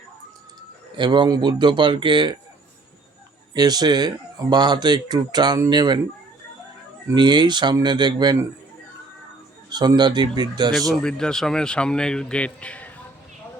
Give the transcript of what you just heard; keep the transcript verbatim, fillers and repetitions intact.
এবং বুদ্ধ পার্কে এসে বাঁ হাতে একটু টার্ন নেবেন, নিয়েই সামনে দেখবেন সন্ধ্যাদীপ বৃদ্ধাশ্রম। দেখুন বৃদ্ধাশ্রমের সামনের গেট।